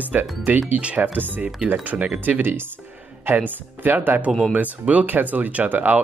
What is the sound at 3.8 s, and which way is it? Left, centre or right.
Speech, right.